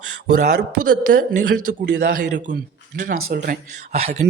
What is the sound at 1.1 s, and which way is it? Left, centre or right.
Speech, right.